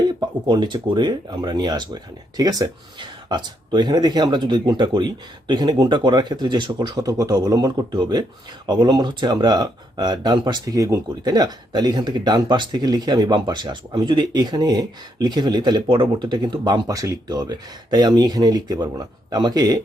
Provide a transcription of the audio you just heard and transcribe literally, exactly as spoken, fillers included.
উপর নিচে করে আমরা নিয়ে আসবো এখানে, ঠিক আছে? আচ্ছা, তো এখানে দেখে আমরা যদি গুণটা করি, তো এখানে গুণটা করার ক্ষেত্রে যে সকল সতর্কতা অবলম্বন করতে হবে, অবলম্বন হচ্ছে আমরা ডান পাশ থেকে গুণ করি, তাই না? তাহলে এখান থেকে ডান পাশ থেকে লিখে আমি বাম পাশে আসবো। আমি যদি এখানে লিখে ফেলি তাহলে পরবর্তীটা কিন্তু বাম পাশে লিখতে হবে, তাই আমি এখানে লিখতে পারবো না, আমাকে।